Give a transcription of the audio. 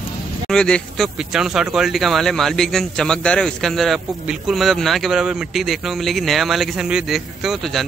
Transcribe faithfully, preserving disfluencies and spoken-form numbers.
ये देख सकते हो पिचाणु साठ क्वालिटी का माल है। माल भी एकदम चमकदार है। इसके अंदर आपको बिल्कुल मतलब ना के बराबर मिट्टी देखने को मिलेगी। नया माल है किसान भाई, देख सकते हो। तो जान।